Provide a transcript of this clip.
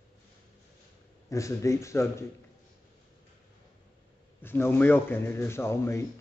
And it's a deep subject. There's no milk in it, it's all meat.